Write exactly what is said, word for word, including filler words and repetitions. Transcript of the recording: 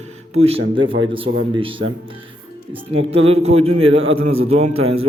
Bu işlemde faydası olan bir işlem. Noktaları koyduğum yere adınızı, doğum tarihinizi